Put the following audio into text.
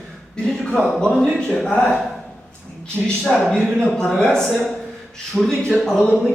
Birinci kural bana diyor ki eğer kirişler birbirine paralelse şuradaki aralarındaki